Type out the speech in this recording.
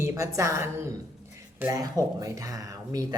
พระจันทร์ และ 6 ไม้เท้ามีแต่